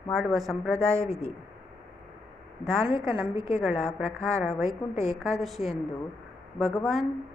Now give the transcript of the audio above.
ಮಾಡುವ ಸಂಪ್ರದಾಯವಿದೆ. ಧಾರ್ಮಿಕ ನಂಬಿಕೆಗಳ ಪ್ರಕಾರ ವೈಕುಂಠ ಏಕಾದಶಿಯಂದು ಭಗವಾನ್.